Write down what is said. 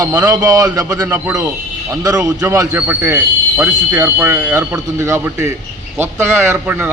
మనోభావాలు దెబ్బతిన్నప్పుడు అందరూ ఉద్యమాలు చేపట్టే పరిస్థితి ఏర్పడుతుంది. కాబట్టి కొత్తగా ఏర్పడిన